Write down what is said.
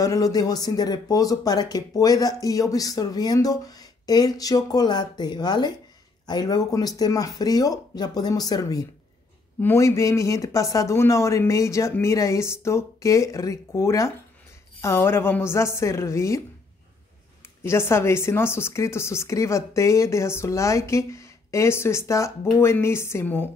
Ahora lo dejo así de reposo para que pueda ir absorbiendo el chocolate, ¿vale? Ahí luego cuando esté más frío ya podemos servir. Muy bien, mi gente, pasado una hora y media, mira esto, qué ricura. Ahora vamos a servir. Y ya sabéis, si no has suscrito, suscríbete, deja su like. Eso está buenísimo.